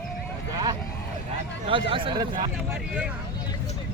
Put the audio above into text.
जा, जा.